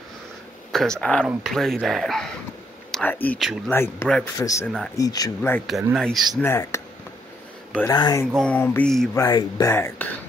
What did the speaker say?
'Cause I don't play that. I eat you like breakfast and I eat you like a nice snack. But I ain't gonna be right back.